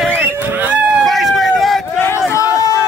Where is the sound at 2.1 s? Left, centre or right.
Left.